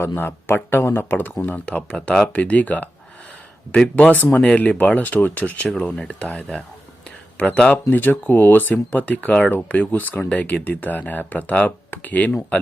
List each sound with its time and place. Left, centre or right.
0.2 s speech: left
1.6 s speech: centre
4.1 s speech: left
4.4 s speech: centre
4.6 s speech: left